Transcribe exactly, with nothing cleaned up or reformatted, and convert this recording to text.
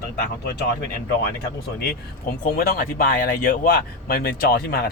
ต่างๆของตัวจอที่เป็น Android นะครับตรงส่วนนี้ผมคงไม่ต้องอธิบายอะไรเยอะว่ามันเป็นจอที่มากับ